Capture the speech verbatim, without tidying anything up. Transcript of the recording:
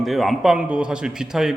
안방도 사실 B타입.